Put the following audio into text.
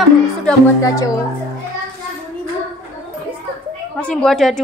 Sudah buat gaco. Masih buat dadu.